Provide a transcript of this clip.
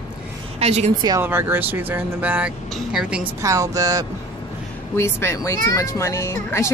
As you can see, all of our groceries are in the back. Everything's piled up. We spent way too much money.